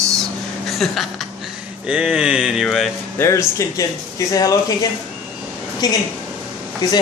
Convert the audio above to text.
Anyway, there's Kinkin. Can you say hello, Kinkin? Kinkin, can you say